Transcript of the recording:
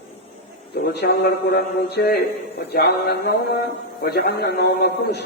তো বলছে আল্লাহর কোরআন বলছে, জাআলনা নাওমাকুম।